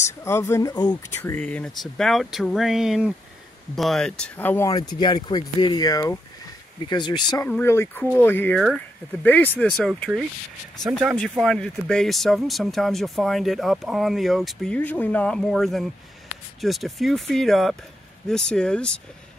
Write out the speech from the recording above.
Of an oak tree, and it's about to rain, but I wanted to get a quick video because there's something really cool here at the base of this oak tree. Sometimes you find it at the base of them, sometimes you'll find it up on the oaks, but usually not more than just a few feet up. This is